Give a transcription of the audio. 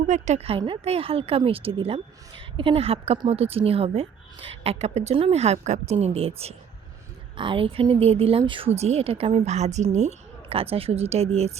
একটা খায় না, তাই হালকা মিষ্টি দিলাম। এখানে হাফ কাপ মতো চিনি হবে, এক কাপের জন্য আমি হাফ কাপ চিনি দিয়েছি। আর এখানে দিয়ে দিলাম সুজি, এটাকে আমি ভাজিনি, কাঁচা সুজিটাই দিয়েছি।